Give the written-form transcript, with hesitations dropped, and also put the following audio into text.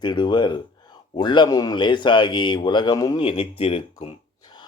திடுவர். உள்ளமும் லேசாகி உலகமும் இனித்திருக்கும்.